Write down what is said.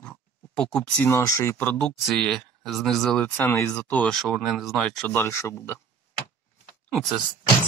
покупці нашої продукції знизили ціни із-за того, що вони не знають, що далі буде. Ну, це.